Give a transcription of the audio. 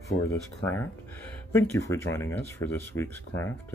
For this craft. Thank you for joining us for this week's craft.